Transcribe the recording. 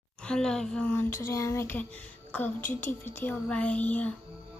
Hello everyone, today I make a Call of Duty video right here.